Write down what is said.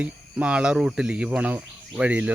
മാള റൂട്ടിലേക്ക് പോണ വഴിയിൽ.